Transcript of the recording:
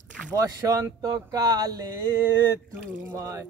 বসন্তকালে তোমায়।